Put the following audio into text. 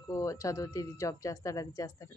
చదివితే ఇది జాబ్ చేస్తాడు, అది చేస్తాడు.